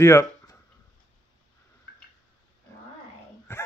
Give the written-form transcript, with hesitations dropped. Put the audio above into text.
Up. Why?